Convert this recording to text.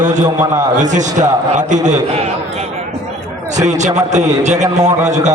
రోజు మన విశిష్ట అతిథి శ్రీ చమర్తి జగన్మోహన్ రాజు గారు.